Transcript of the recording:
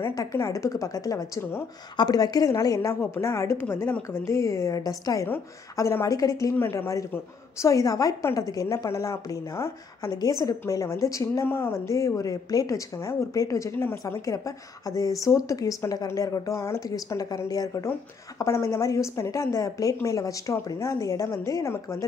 டக்குன்னு அடுப்புக்கு பக்கத்தில் வச்சுருவோம். அப்படி வைக்கிறதுனால என்னாகும் அப்படின்னா அடுப்பு வந்து நமக்கு வந்து டஸ்ட் ஆயிரும். அதை நம்ம அடிக்கடி க்ளீன் பண்ணுற மாதிரி இருக்கும். ஸோ இதை அவாய்ட் பண்ணுறதுக்கு என்ன பண்ணலாம் அப்படின்னா, அந்த கேஸ் அடுப்பு மேலே வந்து சின்னமாக வந்து ஒரு பிளேட் வச்சுக்கோங்க. ஒரு பிளேட் வச்சுட்டு நம்ம சமைக்கிறப்ப அது சோத்துக்கு யூஸ் பண்ணுற கரண்டியாக இருக்கட்டும், ஆணத்துக்கு யூஸ் பண்ணுற கரண்டியாக இருக்கட்டும், அப்போ நம்ம இந்த மாதிரி யூஸ் பண்ணிவிட்டு அந்த பிளேட் மேலே வச்சிட்டோம் அப்படின்னா அந்த இடம் வந்து நமக்கு வந்து